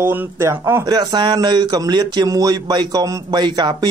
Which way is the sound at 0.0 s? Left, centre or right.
Right.